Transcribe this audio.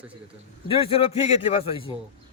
150 रुपये फी घेतली बसवायची. हो.